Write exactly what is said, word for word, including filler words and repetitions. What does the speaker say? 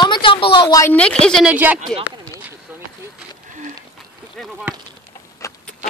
Comment down below why Nick isn't ejected. I'm not gonna make it, so let me take it. Then what?